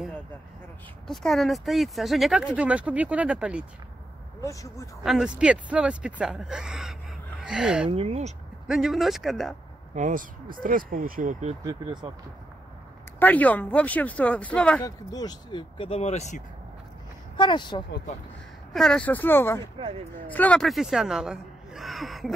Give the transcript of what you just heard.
Да, хорошо. Пускай она настоится. Женя, как ты думаешь, клубнику надо полить? Ночью будет холодно. А ну, спец, слово спеца. Не, ну немножко. Ну, немножко, да. Она стресс получила при пересадке. Польем. В общем, слово... Как дождь, когда моросит. Хорошо. Вот так. Хорошо, слово. Правильно. Слово профессионала.